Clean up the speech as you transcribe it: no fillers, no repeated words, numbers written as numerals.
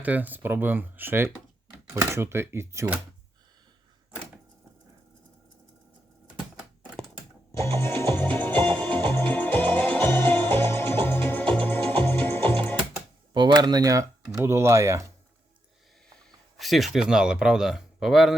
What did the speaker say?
Спробуємо ще почути і цю. Повернення Будулая. Всі ж пізнали, правда? Повернення.